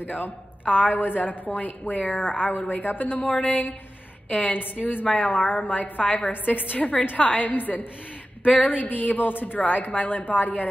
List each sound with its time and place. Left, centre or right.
0.0 s a woman's voice: left